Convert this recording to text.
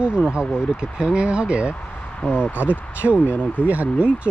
부분을 하고 이렇게 평행하게 가득 채우면은 그게 한 0.